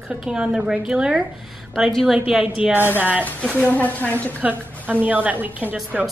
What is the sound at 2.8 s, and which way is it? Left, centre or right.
Speech, right.